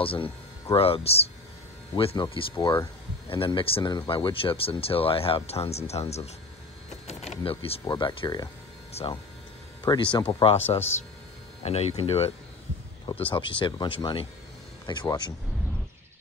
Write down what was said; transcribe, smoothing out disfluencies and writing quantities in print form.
Grubs with Milky Spore and then mix them in with my wood chips until I have tons and tons of Milky Spore bacteria. So pretty simple process. I know you can do it. Hope this helps you save a bunch of money. Thanks for watching.